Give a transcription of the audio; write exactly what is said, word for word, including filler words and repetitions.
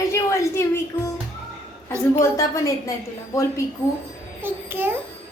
कशी बोलते पिकू? अजून बोलता पण येत नाही तुला. बोल पिकू. पिकू.